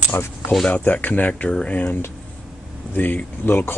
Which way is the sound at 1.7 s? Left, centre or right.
Left.